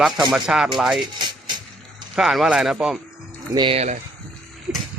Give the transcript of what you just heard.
รักธรรมชาติไลท์ เขาอ่านว่าอะไรนะป้อม เนอะไร